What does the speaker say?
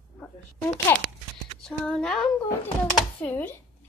Okay, so now I'm going to go get food.